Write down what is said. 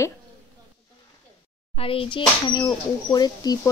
আর এই যে এখানে উপরে ত্রিপল।